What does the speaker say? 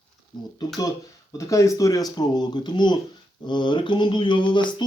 От, тобто, отака історія з проволокою. Тому рекомендую АВВ 100.